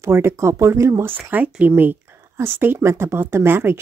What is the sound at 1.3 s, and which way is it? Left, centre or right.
Speech, right.